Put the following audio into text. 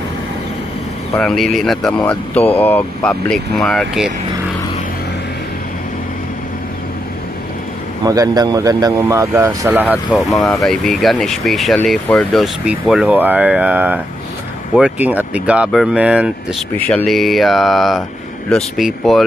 Parang dili na ta mo adto og public market. Magandang magandang umaga sa lahat ho, mga kaibigan, especially for those people who are working at the government, especially those people.